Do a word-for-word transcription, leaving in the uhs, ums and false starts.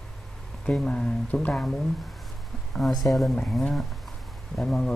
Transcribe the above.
Khi mà chúng ta muốn uh, sell lên mạng đó, để mọi người.